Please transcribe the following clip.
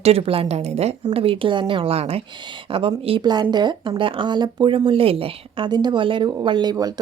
മറ്റൊരു പ്ലാന്റാണിത്, നമ്മുടെ വീട്ടിൽ തന്നെ ഉള്ളതാണ്. അപ്പം ഈ പ്ലാന്റ് നമ്മുടെ ആലപ്പുഴ മുല്ലയില്ലേ, അതിന്റെ പോലെ ഒരു വള്ളി പോലത്തെ.